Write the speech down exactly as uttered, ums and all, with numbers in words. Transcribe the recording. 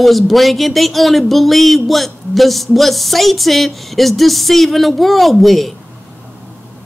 Was bringing. They only believe what the what Satan is deceiving the world with.